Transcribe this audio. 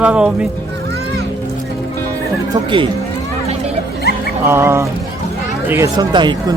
봐봐, 오미. 토끼. 아, 이게 성당 입구.